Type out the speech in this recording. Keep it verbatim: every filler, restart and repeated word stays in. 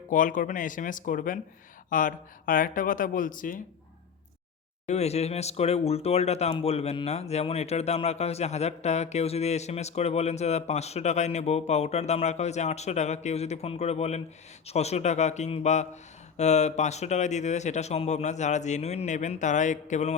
Call করবেন, S M S করবেন। আর আর একটা কথা বলছি, কেউ S M S করে উল্টো পাল্টা দাম বলবেন না। যেমন এটার দাম রাখা হয়েছে হাজার টাকা, কেউ যদি S M S করে বলেন যে দাদা পাঁচশো টাকায় নেবো, বা ওটার দাম রাখা হয়েছে আটশো টাকা, কেউ যদি ফোন করে বলেন ছশো টাকা কিংবা পাঁচশো টাকায় দিয়ে দেবে, সেটা সম্ভব না। যারা জেনুইন নেবেন তারাই কেবলমাত্র।